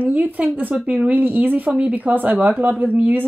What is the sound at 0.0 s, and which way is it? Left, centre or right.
Speech, right.